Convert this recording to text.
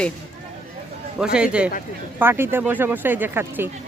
বসে এই যে পার্টিতে বসে বসে এই যে খাচ্ছি।